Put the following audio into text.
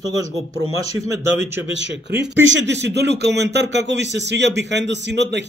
Тогаш го промашивме, Давидче беше крив. Пишете си долу у коментар како ви се свиѓа behind the scene на.